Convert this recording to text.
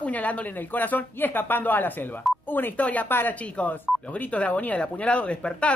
Apuñalándole en el corazón y escapando a la selva. Una historia para chicos. Los gritos de agonía del apuñalado despertaron.